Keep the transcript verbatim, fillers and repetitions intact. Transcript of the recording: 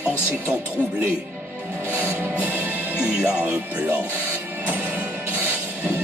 En ces temps troublés, il a un plan.